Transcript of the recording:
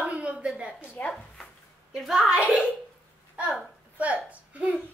Bottom of the deck. Yep. Goodbye. Oh, it floats.